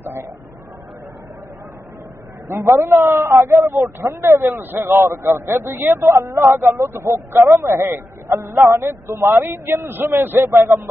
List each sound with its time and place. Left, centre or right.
0.0 s a sound: right
2.4 s speech: right
4.3 s a man's voice: right